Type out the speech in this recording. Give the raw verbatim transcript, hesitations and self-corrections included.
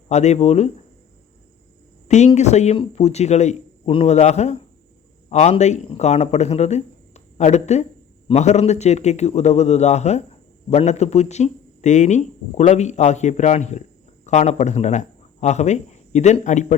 அதேபோல் தீங்கு செய்யும் பூச்சிகளை உண்ணுவதாக ஆந்தை காணப்படுகின்றது. அடுத்து மகரந்த சேர்க்கைக்கு உதவுவதாக வண்ணத்துப்பூச்சி, தேனீ, குளவி ஆகிய பிராணிகள் காணப்படுகின்றன. ஆகவே இதன் அடிப்படை.